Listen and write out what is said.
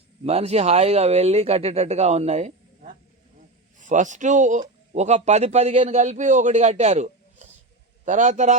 మనిషి హాయిగా వెళ్ళి కట్టేటట్టుగా ఉన్నాయి. ఫస్ట్ ఒక 10-15 కలిపి ఒకటి కట్టారు. తర్వాత.